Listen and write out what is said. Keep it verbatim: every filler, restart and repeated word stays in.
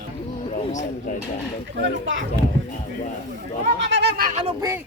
รองศาสตราจารย์ดรเจ้าอาวาสวัด มามามามาลูกพี่